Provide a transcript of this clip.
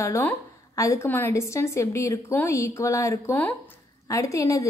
அதுக்குமான distance எப்படி இருக்கும்? ஈக்குவலாக இருக்கும். அடுத்து என்னது?